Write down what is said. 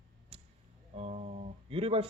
유리발.